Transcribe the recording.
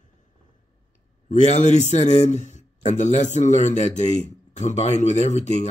Reality set in, and the lesson learned that day, combined with everything